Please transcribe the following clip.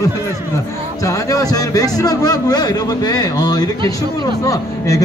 하겠습니다. 자, 안녕하세요. 저희는 맥스라고 하고요. 여러분들 이렇게 춤으로써 예,